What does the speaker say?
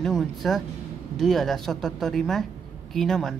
हुन्छ 2077मा। किन भन्दा।